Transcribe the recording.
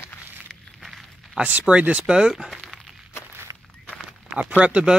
I sprayed this boat. I prepped the boat.